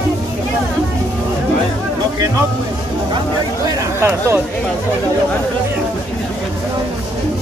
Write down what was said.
No, que no, pues. Para todos, para todos.